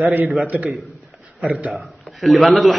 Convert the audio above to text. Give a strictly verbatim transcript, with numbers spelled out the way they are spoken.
Iyo dhibaato ka arrintaa. Xildhibaanadu.